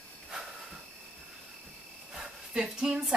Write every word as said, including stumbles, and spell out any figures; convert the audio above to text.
fifteen seconds.